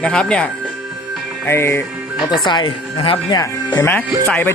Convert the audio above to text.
นะครับเนี่ย ไอ้มอเตอร์ไซค์นะครับเนี่ยเห็นไหมใส่ไป